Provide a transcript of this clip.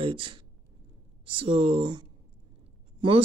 So most.